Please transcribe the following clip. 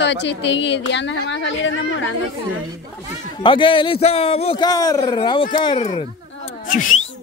Chistín y Diana se van a salir enamorando. Sí. Ok, listo, a buscar, a buscar.